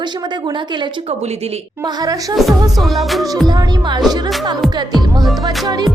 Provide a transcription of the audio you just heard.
चौकशीमध्ये गुन्हा केल्याची कबुली दिली. महाराष्ट्रासह सोलापूर जिल्हा आणि माळशिरस तालुक्यातील महत्वाच्या आणि